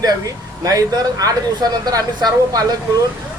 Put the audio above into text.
द्यावी, नाहीतर 8 दिवसानंतर आम्ही सर्व पालक मिळून.